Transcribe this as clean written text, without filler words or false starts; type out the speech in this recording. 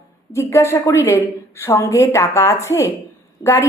জিজ্ঞাসা করিলেন, সঙ্গে টাকা আছে? গাড়ি।